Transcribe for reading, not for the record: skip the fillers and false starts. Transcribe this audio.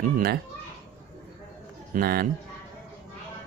ណា ណាន។